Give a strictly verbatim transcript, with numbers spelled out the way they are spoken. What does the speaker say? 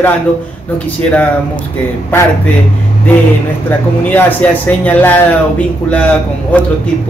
No quisiéramos que parte de nuestra comunidad sea señalada o vinculada con otro tipo.